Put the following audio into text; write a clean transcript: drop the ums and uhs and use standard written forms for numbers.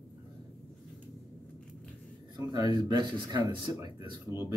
Sometimes it's best just kind of sit like this for a little bit.